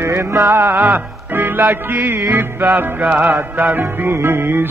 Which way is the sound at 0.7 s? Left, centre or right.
Right.